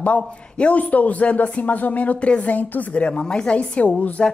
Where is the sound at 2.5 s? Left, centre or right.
Left.